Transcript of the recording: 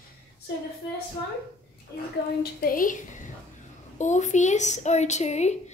So the first one is going to be Orpheus 02.